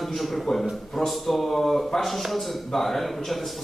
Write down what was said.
Дуже прикольно. Просто перше, що це, да, реально почати з.